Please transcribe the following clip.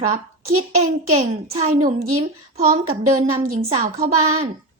ครับ คิดเองเก่ง ชายหนุ่มยิ้ม พร้อมกับเดินนำหญิงสาวเข้าบ้าน